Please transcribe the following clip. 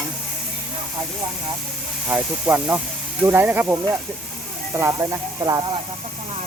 ขายทุกวันครับ ขายทุกวันเนาะอยู่ไหนนะครับผมเนี่ย ตลาดอะไรนะตลาด ตลาดพัฒนา